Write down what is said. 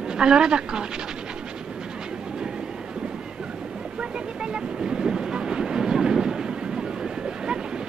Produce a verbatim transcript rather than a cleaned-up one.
Allora d'accordo. Guarda che bella.